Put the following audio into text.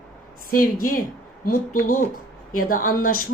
Sevgi, mutluluk ya da anlaşma.